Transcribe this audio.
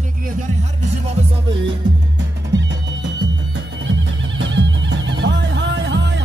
Yani her bir şey babası abi.